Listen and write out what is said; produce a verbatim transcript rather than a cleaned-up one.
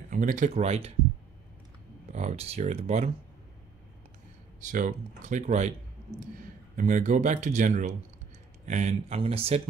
I'm gonna click write, uh, which is here at the bottom. So click write. I'm gonna go back to general, and I'm gonna set